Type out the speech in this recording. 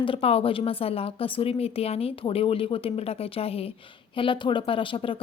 नंतर पावभाजी मसाला, कसुरी मेथी आणि थोडे ओली कोथिंबीर टाकायची आहे. ह्याला थोडंफार अशा प्रकारे.